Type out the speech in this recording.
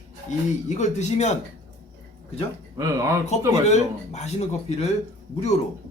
이걸 드시면 그죠? 네, 아, 진짜 커피를 맛있어. 맛있는 커피를 무료로.